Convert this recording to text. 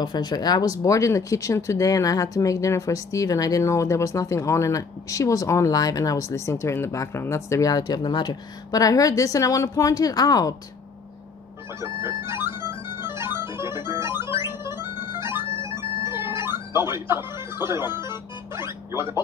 French. I was bored in the kitchen today and I had to make dinner for Steve and I didn't know there was nothing on, and she was on live and I was listening to her in the background. That's the reality of the matter. But I heard this and I want to point it out. No way, it's totally wrong. You are the.